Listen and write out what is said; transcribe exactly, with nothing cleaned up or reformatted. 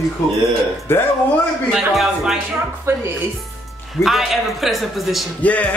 Cool. Yeah. That would be like y'all fighting. Drunk for this. We I ever put us in position. Yeah.